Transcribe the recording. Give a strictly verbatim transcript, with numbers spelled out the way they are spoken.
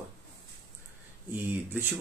И для чего?